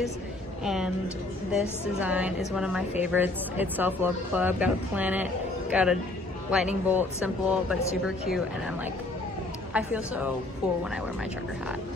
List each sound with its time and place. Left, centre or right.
1.5 s speech: centre
9.8 s speech: centre